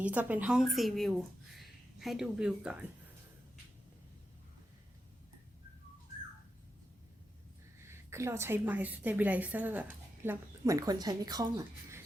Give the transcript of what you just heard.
นี้จะเป็นห้อง sea view ให้ดูวิวก่อน คือเราใช้ไม้ stabilizer อะแล้วเหมือนคนใช้ไม่คล่องอะ